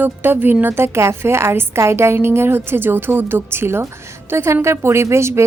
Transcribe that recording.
উদ্যোগটা ভিন্নতা ক্যাফে আর sky dining এর হচ্ছে যৌথ উদ্যোগ ছিল। তো এখানকার পরিবেশ বেশ।